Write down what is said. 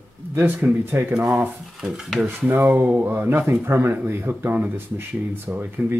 This can be taken off. There's no nothing permanently hooked onto this machine, so it can be